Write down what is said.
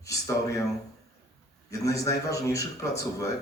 Historię jednej z najważniejszych placówek.